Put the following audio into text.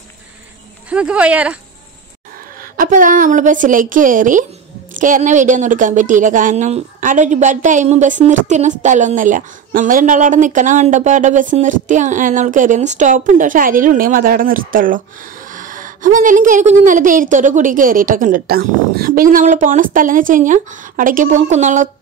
നമുക്ക് പോയാലോ. അപ്പോൾ അതാണ് നമ്മൾ ബസ്സിലേക്ക് കയറുന്ന വീഡിയോ ഒന്നും എടുക്കാൻ പറ്റിയില്ല. കാരണം അവിടെ ഒരുപാട് ടൈം ബസ് നിർത്തിയിരുന്ന സ്ഥലമൊന്നുമല്ല. നമ്മൾ രണ്ടാളും അവിടെ നിൽക്കണ കണ്ടപ്പോൾ അവിടെ ബസ് നിർത്തി നമ്മൾ കയറിയെന്ന് സ്റ്റോപ്പ് ഉണ്ട്, പക്ഷെ ആരെങ്കിലും ഉണ്ടെങ്കിൽ മാത്രമേ അവിടെ നിർത്തുള്ളൂ. അപ്പോൾ എന്തായാലും കയറി കുഞ്ഞ് നല്ല ധൈര്യത്തോടെ കൂടി കയറിയിട്ടൊക്കെ ഉണ്ട് കേട്ടോ. പിന്നെ നമ്മൾ പോണ സ്ഥലം എന്ന് വെച്ച് കഴിഞ്ഞാൽ അവിടേക്ക് പോകും. കുന്നോള.